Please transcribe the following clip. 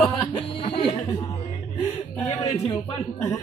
Iya, boleh niupan.